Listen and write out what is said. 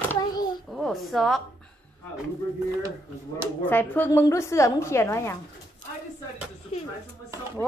โอ้ ซอก ใส่พึ่งมึงดูเสื้อมึงเขียนว่าหยัง โอ